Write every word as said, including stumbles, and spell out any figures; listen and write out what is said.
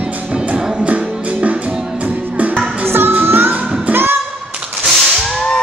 สองหนึ่ง